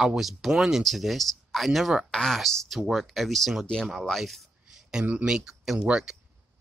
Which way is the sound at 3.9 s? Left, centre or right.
Centre.